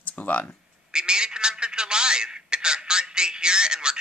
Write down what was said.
Let's move on. We made it to Memphis alive. It's our first day here, and we're